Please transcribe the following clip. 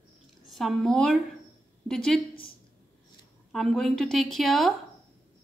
Some more digits I'm going to take here.